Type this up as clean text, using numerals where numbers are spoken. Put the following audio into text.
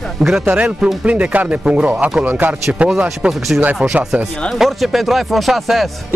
Grătărel plin de carne.ro. Acolo încarci poza și poți să câștigi un iPhone 6s. Orice pentru iPhone 6s.